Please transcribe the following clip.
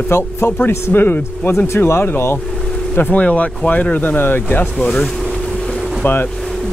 It felt pretty smooth, wasn't too loud at all. Definitely a lot quieter than a gas motor, but